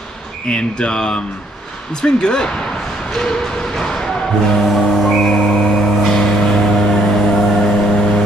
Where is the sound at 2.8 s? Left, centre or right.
Centre.